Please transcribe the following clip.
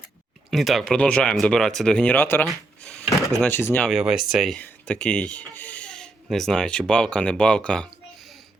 І так, продовжуємо добиратися до генератора. Значить, зняв я весь цей такий, не знаю, чи балка, не балка.